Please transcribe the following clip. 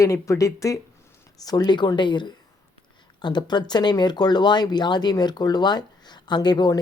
நீ பிடித்து சொல்லிக்கொண்டே இரு. அந்த பிரச்சனை மேற்கொள்ளுவாய், வியாதியை மேற்கொள்ளுவாய். அங்கே போய்.